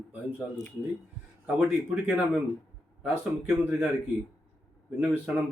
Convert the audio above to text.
భావించాల్సి వస్తుంది. కాబట్టి ఇప్పటికైనా మేము రాష్ట్ర ముఖ్యమంత్రి గారికి విన్నవిస్తున్నాం.